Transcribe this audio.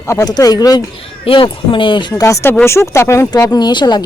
আপাতত এইগুলো মানে গাছটা বসুক, তারপর আমি টব নিয়ে এসে লাগিয়ে।